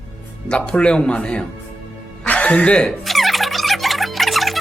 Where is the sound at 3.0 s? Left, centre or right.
Centre.